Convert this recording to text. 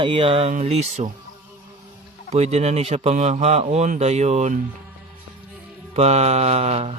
Iyang liso. Pwede na ni siya pangahaon dayon pa.